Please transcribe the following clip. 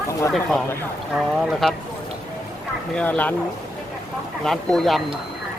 เหลือแต่ของ อ๋อเหรอครับ เนี่ยร้านปูยำ